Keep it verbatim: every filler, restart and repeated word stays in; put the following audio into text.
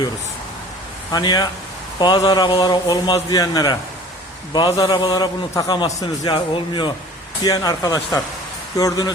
Hani ya bazı arabalara olmaz diyenlere, bazı arabalara bunu takamazsınız ya olmuyor diyen arkadaşlar. Gördüğünüz.